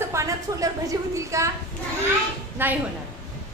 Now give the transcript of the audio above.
पाण्यात सोडल्यावर भजी होतील का? नाही होणार.